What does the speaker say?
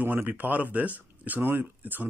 You want to be part of this, it's gonna